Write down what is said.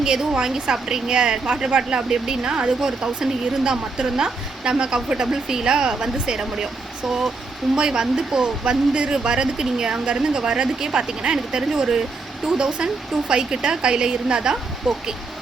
எதுவும் வாங்கி சாப்பிட்றீங்க, வாட்டர் பாட்டில் அப்படி எப்படின்னா அதுக்கும் ஒரு 1000 இருந்தால் மட்டும்தான் நம்ம கம்ஃபர்டபுள் ஃபீலாக வந்து சேர முடியும். ஸோ மும்பை வரதுக்கு நீங்கள் அங்கேருந்து இங்கே வர்றதுக்கே பார்த்தீங்கன்னா எனக்கு தெரிஞ்ச ஒரு 2000 25 கிட்ட கையில் இருந்தால் தான் ஓகே.